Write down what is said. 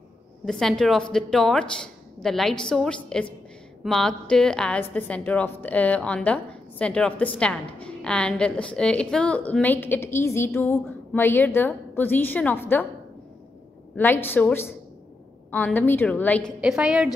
The center of the torch, the light source, is marked as the center of on the center of the stand, and it will make it easy to measure the position of the light source on the meter rule. Like if I